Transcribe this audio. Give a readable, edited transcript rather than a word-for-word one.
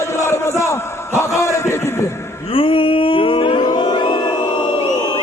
Hakaret edildi.